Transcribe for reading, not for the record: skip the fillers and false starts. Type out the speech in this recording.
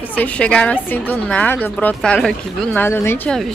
Vocês chegaram assim do nada, brotaram aqui do nada, eu nem tinha visto.